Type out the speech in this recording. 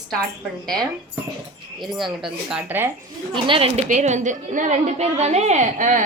Start பண்ணிட்டேன். இருங்க, அங்கிட்ட வந்து காட்டுறேன். இன்னும் ரெண்டு பேர் வந்து, இன்னும் ரெண்டு பேர் தானே? ஆ.